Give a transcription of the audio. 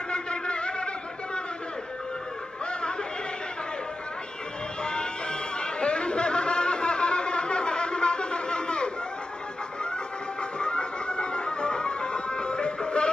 Police प्रशासनाला सहकार्य करायचं, सगळ्यांनी मागे सरकायचं.